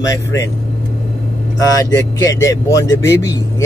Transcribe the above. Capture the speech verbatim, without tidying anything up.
My friend. Uh, the cat that born the baby.